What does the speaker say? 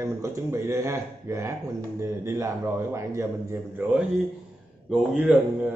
Mình có chuẩn bị đây ha, gà mình đi làm rồi các bạn, giờ mình về mình rửa với rượu với rừng.